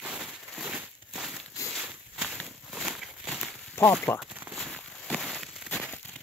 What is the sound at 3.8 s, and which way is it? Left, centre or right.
Speech, left.